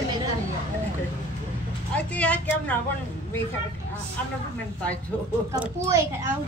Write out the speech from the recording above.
Ai ti a kem na kon ve khat, ana men tai chu. Ka pu ei khat ang.